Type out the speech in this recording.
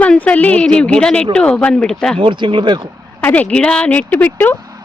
ಮಂತ್ಸಲ್ಲಿ ನೀವು ಗಿಡ ನೆಟ್ಟು ಬಂದ್ಬಿಡುತ್ತಾ? 3 ತಿಂಗಳು ಬೇಕು. ಅದೇ ಗಿಡ ನೆಟ್ಟು ಬಿಟ್ಟು.